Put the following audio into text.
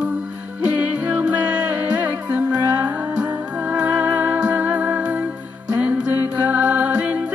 He'll make them right. And the God in